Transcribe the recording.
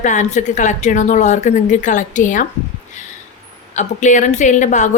Plants ഒക്കെ collect ചെയ്യണമെന്നുള്ളവർക്ക് നിങ്ങൾക്ക് collect ചെയ്യാം. അപ്പോൾ ക്ലിയറൻസ് സെയിലിന്റെ ഭാഗം.